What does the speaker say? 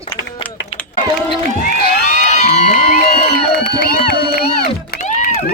439.